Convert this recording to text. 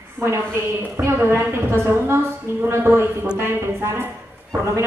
Bueno, creo que durante estos segundos ninguno tuvo dificultad en pensar, por lo menos.